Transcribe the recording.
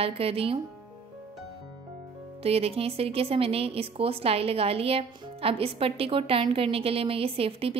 कर रही हूँ। तो ये देखें, इस तरीके से मैंने इसको सिलाई लगा ली है। अब इस पट्टी को टर्न करने के लिए मैं ये सेफ्टी।